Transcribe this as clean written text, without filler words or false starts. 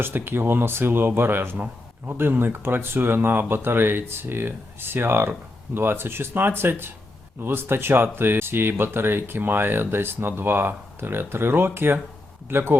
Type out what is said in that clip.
Ж таки його носили обережно. Годинник працює на батарейці CR2016. Вистачати цієї батарейки має десь на 2-3 роки. Для кого